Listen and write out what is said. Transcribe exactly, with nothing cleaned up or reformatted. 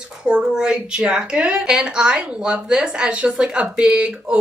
Corduroy jacket, and I love this as just like a big